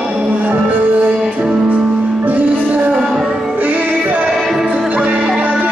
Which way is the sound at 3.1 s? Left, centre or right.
Centre.